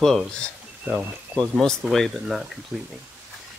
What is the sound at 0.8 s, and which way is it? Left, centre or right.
Speech, centre.